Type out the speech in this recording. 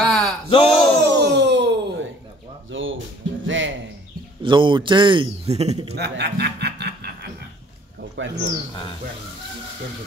Rô. Rô. Rè. Rô chê. Cầu quen thuộc.